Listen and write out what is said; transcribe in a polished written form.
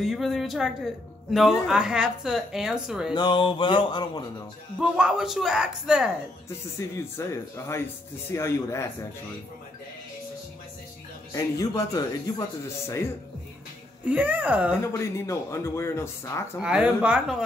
Do you really retract it? No, yeah. I have to answer it. No, but I don't want to know. But why would you ask that? Just to see if you'd say it, or to see how you would act, actually. And you about to just say it? Yeah. Ain't nobody need no underwear, no socks. I didn't buy no